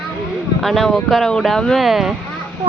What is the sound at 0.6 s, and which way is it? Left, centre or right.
Speech, centre.